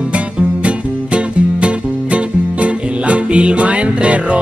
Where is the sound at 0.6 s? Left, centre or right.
Right.